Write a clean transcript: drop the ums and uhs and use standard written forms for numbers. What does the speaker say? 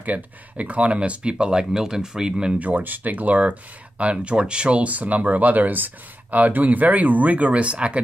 Economists, people like Milton Friedman, George Stigler, George Shultz, a number of others, doing very rigorous